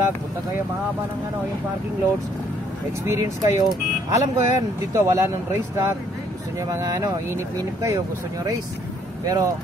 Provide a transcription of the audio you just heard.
Punta kayo mahaba ng ano, yung parking lots. Experience kayo. Alam ko yan, dito wala nang race track. Gusto niyo mga ano, inip-inip kayo, gusto niyo race. Pero